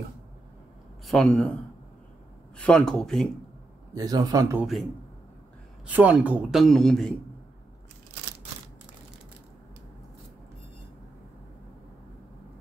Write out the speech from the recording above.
蒜口瓶，也叫蒜头瓶、蒜口灯笼瓶。